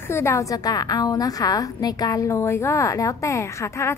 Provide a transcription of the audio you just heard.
คือเราจะกะเอานะคะ ในการโรยก็แล้วแต่ค่ะถ้า